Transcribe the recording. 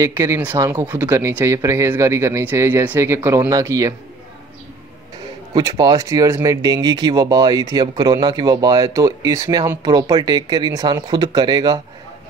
Take care इंसान को खुद करनी चाहिए, परहेज़गारी करनी चाहिए। जैसे कि कोरोना की है, कुछ पास्ट ईयर्स में डेंगू की वबा आई थी, अब कोरोना की वबा है, तो इसमें हम proper take care इंसान खुद करेगा।